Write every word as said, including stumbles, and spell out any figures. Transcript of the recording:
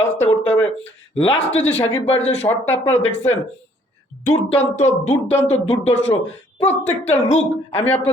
ব্যবস্থা করতে হবে। লাস্টে যে সাকিব ভাইয়ের যে শটটা আপনারা দেখছেন, দুর্দান্ত, দুর্দান্ত, দুর্ধর্ষ। প্রত্যেকটা লুক আমি আপনার।